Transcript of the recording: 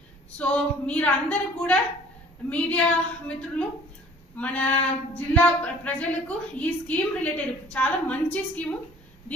So మీరందరూ కూడా media మిత్రులు మన జిల్లా ప్రజలకు ఈ స్కీమ్ రిలేటెడ్ చాలా మంచి స్కీము.